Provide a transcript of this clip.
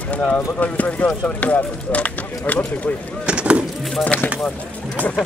And looked like he was ready to go, and somebody grabbed him. So I'd love to, please. Might not be much.